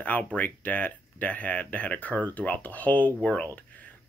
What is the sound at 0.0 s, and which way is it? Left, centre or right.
Speech, left.